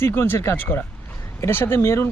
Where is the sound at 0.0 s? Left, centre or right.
Left.